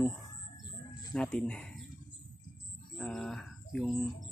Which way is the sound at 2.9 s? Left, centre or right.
Centre.